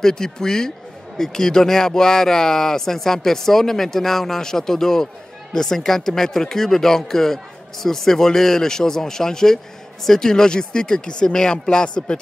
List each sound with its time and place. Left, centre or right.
0.0 s speech: centre